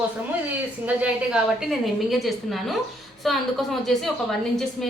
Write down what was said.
కోసము ఇది సింగిల్ జాకెటే కాబట్టి నేను హెమ్మింగే చేస్తున్నాను. సో అందుకోసం వచ్చేసి ఒక 1 ఇంచెస్.